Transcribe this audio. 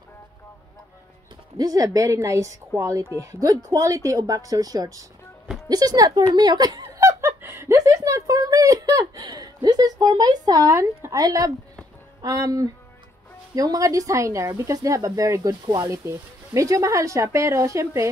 This is a very nice quality. Good quality of boxer shorts. This is not for me, okay? This is not for me. This is for my son. I love yung mga designer because they have a very good quality. Medyo mahal siya, pero syempre,